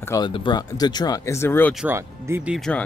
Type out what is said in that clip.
I call it the trunk. It's the real trunk. Deep, deep trunk.